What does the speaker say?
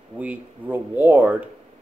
We reward.